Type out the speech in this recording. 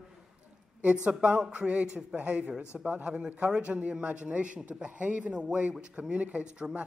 It's about creative behavior. It's about having the courage and the imagination to behave in a way which communicates dramatic.